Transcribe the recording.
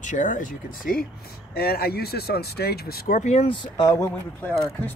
Chair, as you can see. And I use this on stage with Scorpions when we would play our acoustic.